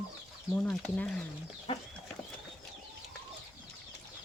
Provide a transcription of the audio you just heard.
หมูน้อยกินอาหาร